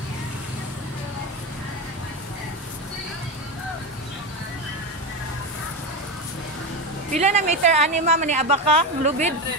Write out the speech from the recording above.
Pila na meter ani ma'am ni abaka ang lubid?